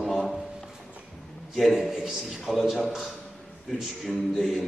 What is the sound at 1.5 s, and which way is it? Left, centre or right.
A man's voice, centre.